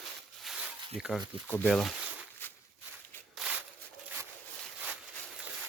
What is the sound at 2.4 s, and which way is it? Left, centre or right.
Walk, left.